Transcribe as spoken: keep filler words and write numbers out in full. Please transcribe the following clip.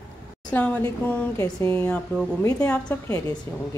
अस्सलाम वालेकुम, कैसे हैं आप लोग? उम्मीद है आप सब खैरियत से होंगे।